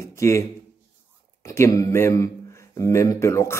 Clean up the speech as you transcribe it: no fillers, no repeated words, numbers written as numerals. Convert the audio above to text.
Ke mme.